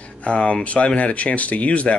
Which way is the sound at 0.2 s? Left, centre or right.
Left.